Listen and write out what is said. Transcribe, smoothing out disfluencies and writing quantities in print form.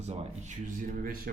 Zaman 225.